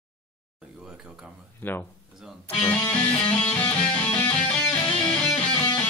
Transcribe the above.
You work your camera. No. It's on.